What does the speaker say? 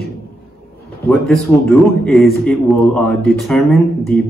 What this will do is it will determine the